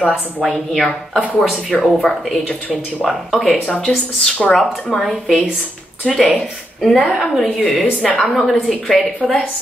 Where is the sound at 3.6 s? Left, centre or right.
Left.